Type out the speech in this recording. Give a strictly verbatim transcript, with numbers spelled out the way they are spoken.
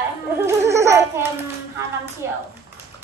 Em vay thêm hai mươi lăm triệu.